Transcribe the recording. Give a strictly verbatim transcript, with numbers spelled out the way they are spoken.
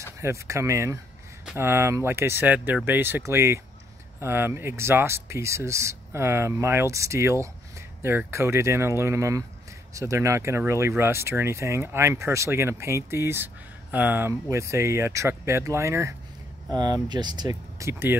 Have come in. Um, like I said, they're basically um, exhaust pieces, uh, mild steel. They're coated in aluminum, so they're not gonna really rust or anything. I'm personally gonna paint these um, with a, a truck bed liner, um, just to keep the